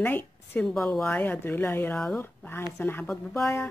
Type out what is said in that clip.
Simple waaye hadduu Ilaah yiraahdo. Waxaan haysanaa xabad babaaya.